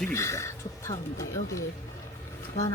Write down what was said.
좋다. 근데 여기.